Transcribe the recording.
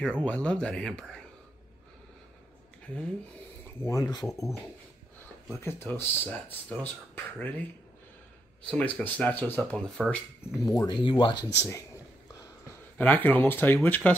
Here, oh, I love that amber. Okay, wonderful. Ooh, look at those sets. Those are pretty. Somebody's going to snatch those up on the first morning. You watch and see. And I can almost tell you which customer.